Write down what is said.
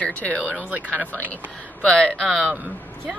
Too, and it was like kind of funny. But yeah.